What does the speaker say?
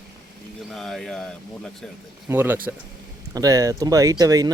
ಈಗ ನಾ 3 ಲಕ್ಷ ಹೇಳ್ತಾ ಇದ್ದೀನಿ. 3 ಲಕ್ಷ ಅಂದರೆ ತುಂಬ ಹೈಟವೆ ಇನ್ನು.